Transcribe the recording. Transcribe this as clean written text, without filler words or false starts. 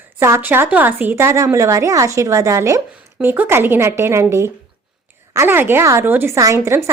సాక్షాత్తు ఆ సీతారాముల వారి ఆశీర్వాదాలే మీకు కలిగినట్టేనండి. అలాగే ఆ రోజు సాయంత్రం.